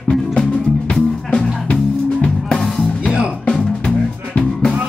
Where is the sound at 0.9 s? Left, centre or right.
Centre.